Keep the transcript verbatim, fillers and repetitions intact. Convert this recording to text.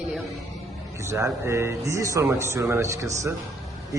Geliyor. Güzel. Ee, diziyi sormak istiyorum ben açıkçası.